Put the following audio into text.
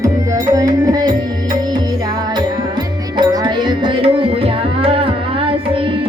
पंढरी राया काय करू यासी.